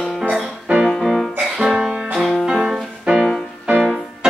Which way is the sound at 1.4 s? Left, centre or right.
Centre.